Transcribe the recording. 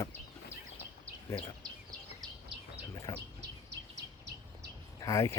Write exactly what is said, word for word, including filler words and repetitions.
เนี่ยครับ เห็นไหมครับ ท้ายแ